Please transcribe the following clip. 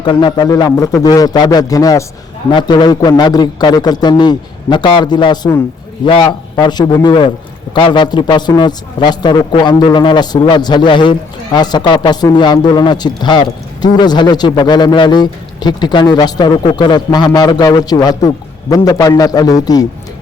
करण्यात आलेला मृतदेह ताब्यात घेण्यास नातेवाईक व नागरिक कार्यकर्त्यांनी नकार दिला असून या पार्श्वभूमीवर काल रात्रीपासूनच रास्ता रोको आंदोलनाला सुरुवात झाली आहे. आज सकाळपासून या आंदोलनाची धार तीव्र झाल्याचे बघायला मिळाले. ठिकठिकाणी रास्ता रोको करत महामार्गावरची वाहतूक बंद पाडण्यात आली होती.